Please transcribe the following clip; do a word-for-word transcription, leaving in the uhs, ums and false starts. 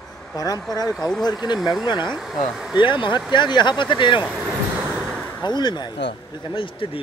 පරම්පරාවේ කවුරු හරි කෙනෙක් මැරුණා නම් එයා මහත්තයාගේ යහපතට එනවා. පවුලෙම අය. ඒ තමයි ඉෂ්ට.